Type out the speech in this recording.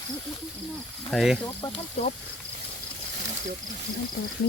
ไผ จบ บ่ทันจบ บ่ทันจบ